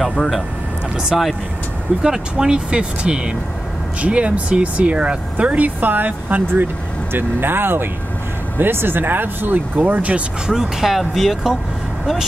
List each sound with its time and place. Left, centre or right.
1.0 s speech: centre; by 10.2 s right
10.4 s speech: centre